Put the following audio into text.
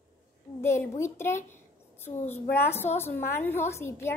Del buitre, sus brazos, manos y piernas.